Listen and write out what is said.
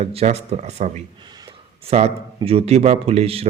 जास्त असावी. 7. ज्योतिबा फुले श्रम.